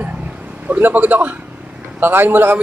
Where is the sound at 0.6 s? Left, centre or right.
Right.